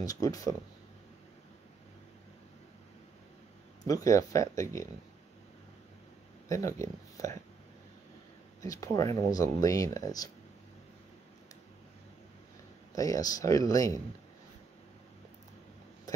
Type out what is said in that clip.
Good for them. Look how fat they're getting. They're not getting fat. These poor animals are lean as... They are so lean.